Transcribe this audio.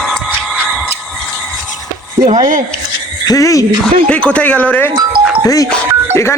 এ ভাই। এই, এই কোথায় গেল রে? এই এখানে।